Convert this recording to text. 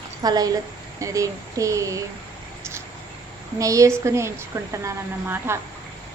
కళాయిలో అదేంటి నెయ్యి వేసుకుని వేయించుకుంటున్నాను అన్నమాట.